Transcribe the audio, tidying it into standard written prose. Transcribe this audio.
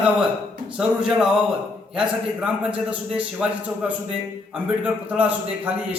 लागावं, सौर ऊर्जा लावावं, ह्यासाठी ग्रामपंचायत असू दे, शिवाजी चौक असू दे, आंबेडकर पुतळा असू दे, खाली.